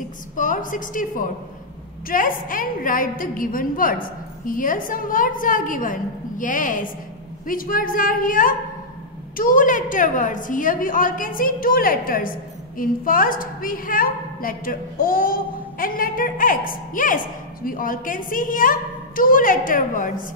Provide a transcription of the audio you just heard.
6 4 64. Trace and write the given words. Here some words are given. Yes. Which words are here? Two letter words. Here we all can see two letters. In first we have letter O and letter X. Yes, we all can see here two letter words.